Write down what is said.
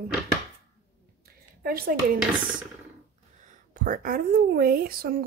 I just like getting this part out of the way, so I'm